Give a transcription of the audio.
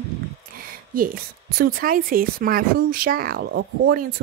Yes, to Titus, my true child, according to